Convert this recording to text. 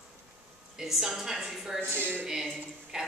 It is sometimes referred to in Catholic